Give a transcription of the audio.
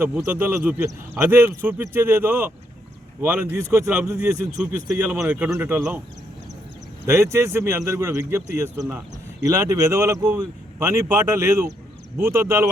భూతద్దంలో అదే చూపించేదేదో వాళ్ళని తీసుకొచ్చిన అభివృద్ధి చేసి చూపిస్తే ఇవాళ మనం ఎక్కడుండేటోళ్ళం. దయచేసి మీ అందరికీ కూడా విజ్ఞప్తి చేస్తున్నా, ఇలాంటి వెధవలకు పని పాట లేదు. భూతద్దాలు.